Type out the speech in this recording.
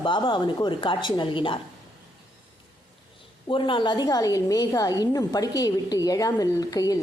பாபா அவனுக்கு ஒரு காட்சி நல்கினார். ஒரு நாள் அதிகாலையில் மேகா இன்னும் படுக்கையை விட்டு எழாமல் இருக்கையில்.